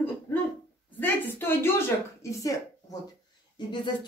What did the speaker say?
Ну, знаете, 100 одежек и все, вот, и без застежек.